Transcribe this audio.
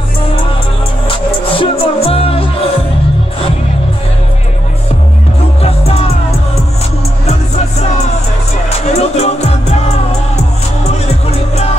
Si es normal. Nunca está, dale salsa, lo tengo cantado, voy desconectado.